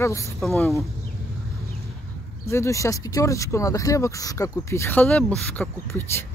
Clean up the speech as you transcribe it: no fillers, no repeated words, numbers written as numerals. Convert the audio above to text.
Градусов, по-моему. Зайду сейчас в пятерочку, надо хлебушка купить, хлебушка купить.